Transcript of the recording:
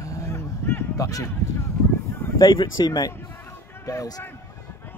Batchy. Favourite teammate? Bales.